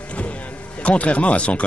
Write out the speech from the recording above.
Contrairement à son